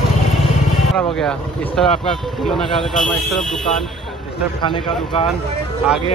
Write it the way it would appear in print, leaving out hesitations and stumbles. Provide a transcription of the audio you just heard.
खराब हो गया। इस तरह आपका खिलौना का दुकान, इस तरफ दुकान, इस तरफ खाने का दुकान, आगे।